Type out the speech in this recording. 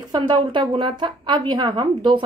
एक फंदा उल्टा बुना था, अब यहाँ हम दो।